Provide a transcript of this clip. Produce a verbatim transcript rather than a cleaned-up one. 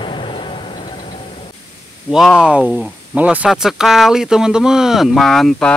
Wow, melesat sekali teman-teman. Mantap.